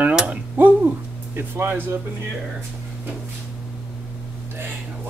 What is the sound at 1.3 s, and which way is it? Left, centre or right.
Speech, right.